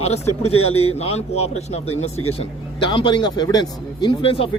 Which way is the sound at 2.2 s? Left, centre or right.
Left.